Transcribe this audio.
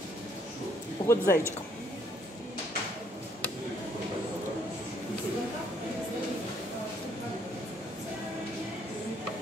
Вот зайчик.